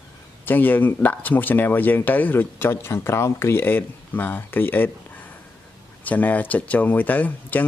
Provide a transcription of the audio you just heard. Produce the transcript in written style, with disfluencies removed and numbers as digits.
អញ្ចឹងយើងដាក់ឈ្មោះ channel របស់យើងទៅរួចចុចខាងក្រោម create បាទ create channel ចុចចូលមួយទៅអញ្ចឹង។